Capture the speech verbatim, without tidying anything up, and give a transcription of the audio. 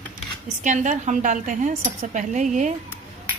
इसके अंदर हम डालते हैं सबसे पहले ये।